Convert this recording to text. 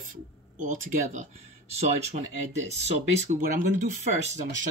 All together. So I just want to add this. So basically what I'm going to do first is I'm going to shut